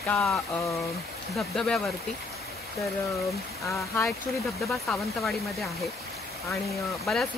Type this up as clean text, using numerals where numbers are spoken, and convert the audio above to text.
एका धबधब्यावरती. तर हा ॲक्च्युली धबधबा सावंतवाडीमध्ये आहे आणि बऱ्याच.